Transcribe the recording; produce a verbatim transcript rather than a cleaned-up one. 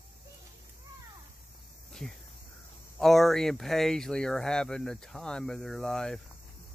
Ari and Paisley are having the time of their life.